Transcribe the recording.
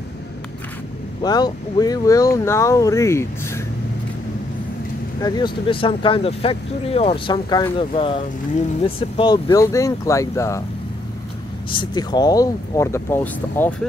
Well, we will now read. That used to be some kind of factory or some kind of a municipal building like the city hall or the post office.